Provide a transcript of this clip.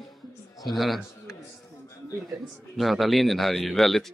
Så den här röda linjen här är ju väldigt